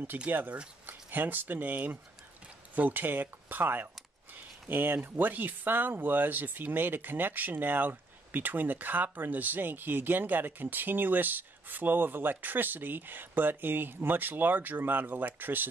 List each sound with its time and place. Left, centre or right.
0.3 s speech: right